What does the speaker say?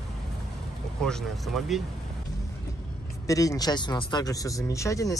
Ухоженный автомобиль. В передней части у нас также все замечательно.